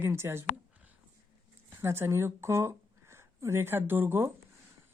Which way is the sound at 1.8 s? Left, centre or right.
Right.